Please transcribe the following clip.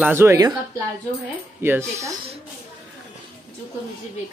Palazzo है क्या? का प्लाजो है। यस। जो को मुझे।